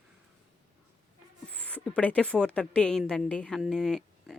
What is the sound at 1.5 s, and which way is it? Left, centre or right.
A woman's voice, centre.